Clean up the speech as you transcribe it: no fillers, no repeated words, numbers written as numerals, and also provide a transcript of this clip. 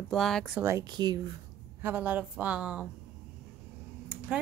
Black, so like you have a lot of.